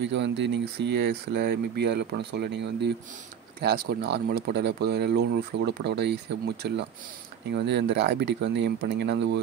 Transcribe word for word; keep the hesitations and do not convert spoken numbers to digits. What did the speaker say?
வந்து நீங்கள் சிஏஎஸில் எம்பிபிஆரில் பண்ண சொல்ல நீங்கள் வந்து கிளாஸ் கோட் நார்மலாக போட்டாலே போதும். இல்லை லோன் ரூஃபில் கூட போட்டால் கூட ஈஸியாக முடிச்சிடலாம். நீங்கள் வந்து அந்த ரேபிட்டுக்கு வந்து எய்ம் பண்ணிங்கன்னா அந்த.